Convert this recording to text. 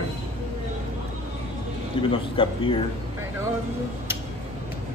Even though she's got beer. I know.